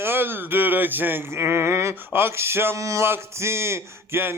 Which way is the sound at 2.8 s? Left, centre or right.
Right.